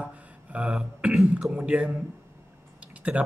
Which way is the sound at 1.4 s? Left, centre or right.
Centre.